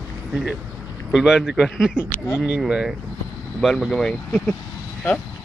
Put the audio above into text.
Kulban si Kwan. Inging ba. Kulban magamay. Ha?